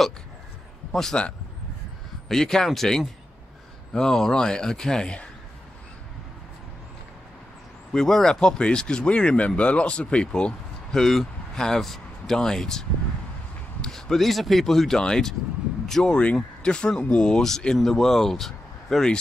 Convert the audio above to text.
Look, what's that? Are you counting? Oh, right, okay. We wear our poppies because we remember lots of people who have died. But these are people who died during different wars in the world. Very